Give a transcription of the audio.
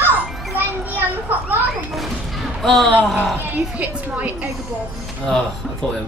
When the hot lava ball. Oh. You've hit my egg bomb. Oh, I thought it.